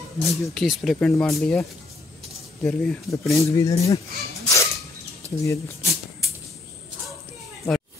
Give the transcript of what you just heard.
जो कि spray paint मार लिया इधर भी, और प्रिंस भी इधर है। तो ये देख लो। और।